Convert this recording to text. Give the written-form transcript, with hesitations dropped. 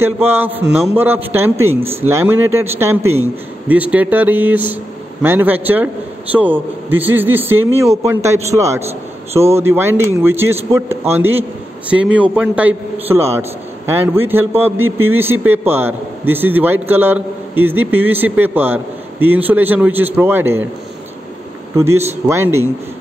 Help of number of stampings, laminated stamping, the stator is manufactured. So this is the semi open type slots. So the winding which is put on the semi open type slots, and with help of the PVC paper, this is the white color is the PVC paper, the insulation which is provided to this winding.